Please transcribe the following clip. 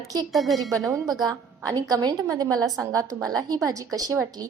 नक्की एकदा घरी बनवून बघा आणि कमेंटमध्ये मला सांगा तुम्हाला ही भाजी कशी वाटली.